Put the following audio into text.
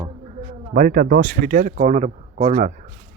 বাড়িটা 10 ফিটের কর্নার।